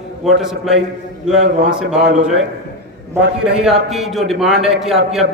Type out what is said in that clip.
Water supply जो है वहाँ से बहाल हो जाए। बाकी रही आपकी जो डिमांड है कि आपकी।